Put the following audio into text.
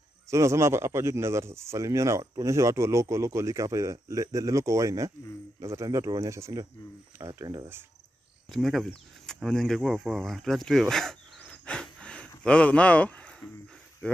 So unasema hapa juu tunaweza salimia na tuonyeshe watu wa local liquor hapa, the local wine, eh? Tunaweza tembea tuonyeshe, si ndio? Mm. Ah, tuende basi. Tumeweka vile. Na ingekuwa poa. Tuache tu hivyo. Sasa now.